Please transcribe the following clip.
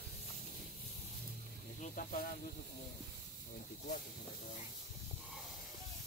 Eso lo están pagando eso como 94 por cada uno.